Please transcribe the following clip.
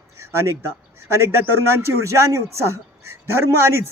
अनेकदा अनेकदा तरुणांची ऊर्जा आणि उत्साह, धर्म आणि